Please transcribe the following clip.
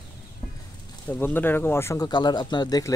তো বন্ধুরা, এরকম অসংখ্য কালার আপনারা দেখলেন।